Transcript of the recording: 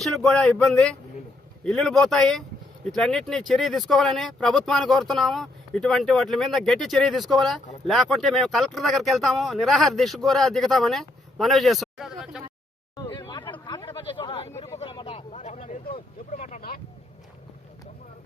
మనుషులకు కూడా ఇబ్బంది, ఇల్లులు పోతాయి. ఇట్లన్నింటినీ చర్య తీసుకోవాలని ప్రభుత్వాన్ని కోరుతున్నాము. ఇటువంటి వాటి మీద గట్టి చర్య తీసుకోవాలా, లేకుంటే మేము కలెక్టర్ దగ్గరికి వెళ్తాము, నిరాహార దీక్ష కూడా దిగుతామని మనవి చేస్తున్నాం.